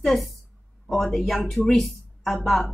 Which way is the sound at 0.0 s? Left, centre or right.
Centre.